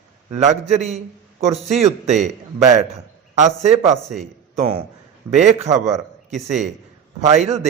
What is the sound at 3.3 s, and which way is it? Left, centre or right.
Speech, right.